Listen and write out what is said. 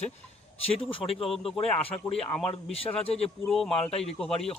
সেটুকু সঠিক তদন্ত করে আশা করি, আমার বিশ্বাস আছে যে পুরো মালটাই রিকভারি।